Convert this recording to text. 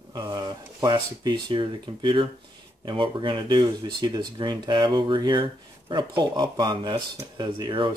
plastic piece here of the computer. And what we're going to do is we see this green tab over here. We're going to pull up on this as the arrow